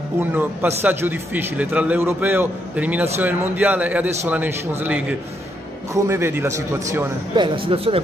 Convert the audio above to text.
Un passaggio difficile tra l'Europeo, l'eliminazione del Mondiale e adesso la Nations League. Come vedi la situazione? Beh, la situazione è